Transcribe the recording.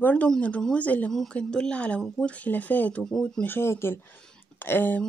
برضو من الرموز اللي ممكن تدل على وجود خلافات، وجود مشاكل.